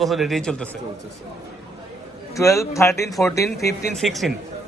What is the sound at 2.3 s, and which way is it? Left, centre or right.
A man's voice, centre.